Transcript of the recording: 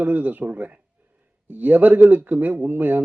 இதை சொல்கிறேன், எவர்களுக்குமே உண்மையான.